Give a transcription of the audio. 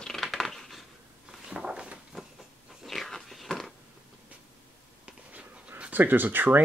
Looks like there's a terrain.